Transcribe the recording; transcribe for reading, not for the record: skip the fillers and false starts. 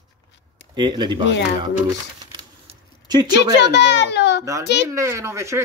E Ladybug Miraculous. Ciccio Bello! Dal 1900.